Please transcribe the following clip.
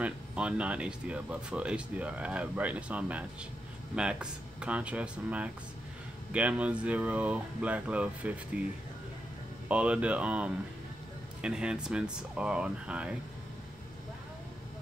On non-HDR, but for HDR, I have brightness on max, contrast on max, gamma 0, black level 50. All of the enhancements are on high.